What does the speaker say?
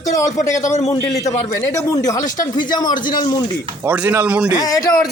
করে অল্প টাকা দামের মুন্ডি নিতে পারবেন। এটা মুন্ডি, Holstein Friesian original মুন্ডি। অরিজিনাল মুন্ডি। হ্যাঁ, এটা।